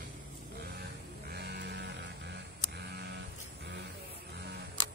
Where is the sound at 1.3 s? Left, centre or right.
Right.